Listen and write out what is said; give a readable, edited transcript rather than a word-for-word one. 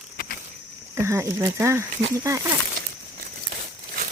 ก็หาอีกแล้วจ้า นี่ อ้าย อ้าย